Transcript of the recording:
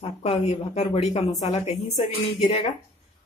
आपका ये भाकर बड़ी का मसाला कहीं से भी नहीं गिरेगा।